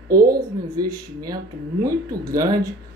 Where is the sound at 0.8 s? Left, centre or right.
Centre.